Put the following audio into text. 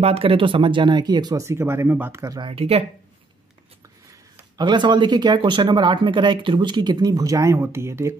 बात करें तो समझ जाना है कि 180 के बारे में बात कर रहा है, ठीक है। अगला सवाल देखिए क्या है, क्वेश्चन नंबर 8 में करा है, एक त्रिभुज की कितनी भुजाएं होती है। तो एक